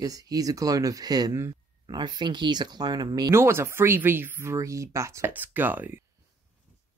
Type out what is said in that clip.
Because he's a clone of him. And I think he's a clone of me. No, it's a 3v3 battle. Let's go.